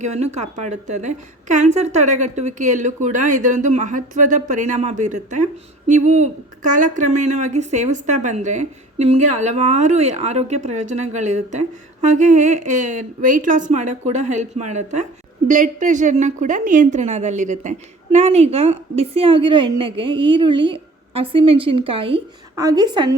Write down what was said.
ಆರೋಗ್ಯವನ್ನು ಕಾಪಾಡುತ್ತದೆ. ಕ್ಯಾನ್ಸರ್ ತಡೆಗಟ್ಟುವಿಕೆಯಲ್ಲೂ ಕೂಡ ಇದರೊಂದು ಮಹತ್ವದ ಪರಿಣಾಮ ಬೀರುತ್ತೆ. ನೀವು ಕಾಲಕ್ರಮೇಣವಾಗಿ ಸೇವಿಸ್ತಾ ಬಂದರೆ ನಿಮಗೆ ಹಲವಾರು ಆರೋಗ್ಯ ಪ್ರಯೋಜನಗಳಿರುತ್ತೆ. ಹಾಗೆಯೇ ವೆಯ್ಟ್ ಲಾಸ್ ಮಾಡೋಕ್ಕೆ ಕೂಡ ಹೆಲ್ಪ್ ಮಾಡುತ್ತೆ. ಬ್ಲಡ್ ಪ್ರೆಷರ್ನ ಕೂಡ ನಿಯಂತ್ರಣದಲ್ಲಿರುತ್ತೆ. ನಾನೀಗ ಬಿಸಿಯಾಗಿರೋ ಎಣ್ಣೆಗೆ ಈರುಳ್ಳಿ, ಹಸಿಮೆಣಸಿನ್ಕಾಯಿ ಹಾಗೆ ಸಣ್ಣ.